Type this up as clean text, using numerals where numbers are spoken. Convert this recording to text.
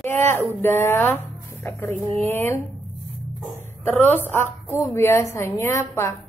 Ya udah, kita keringin. Terus aku biasanya pakai